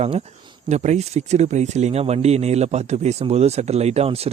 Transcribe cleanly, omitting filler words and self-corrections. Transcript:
இந்த price fixed price இல்லைங்க. வண்டியை நேரில் பார்த்து பேசும்போது சற்று லைட்டாக அனுசரிச்சு.